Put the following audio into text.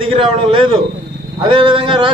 దిగి రావడం లేదు. అదేవిధంగా.